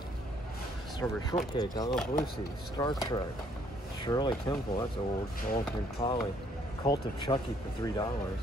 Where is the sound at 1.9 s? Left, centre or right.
Centre.